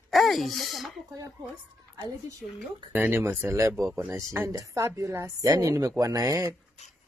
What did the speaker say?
Eish. Nimesema hapo kwa hiyo post, a lady should look Yaani maceleb wako na shida. And fabulous. Yaani nimekuwa na yeye.